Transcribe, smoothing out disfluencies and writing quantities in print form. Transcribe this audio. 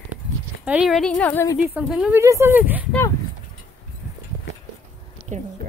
Ready, ready? No, let me do something. Let me do something. No. Get me.